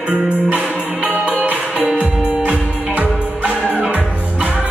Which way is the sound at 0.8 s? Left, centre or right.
Right.